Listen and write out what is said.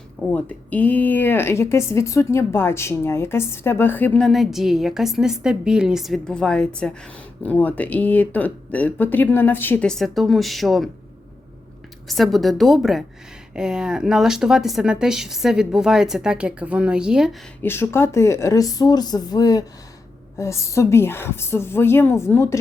От. І якесь відсутнє бачення, якась в тебе хибна надія, якась нестабільність відбувається. От. І потрібно навчитися тому, що все буде добре, налаштуватися на те, що все відбувається так, як воно є, і шукати ресурс в собі, в своєму внутрішньому.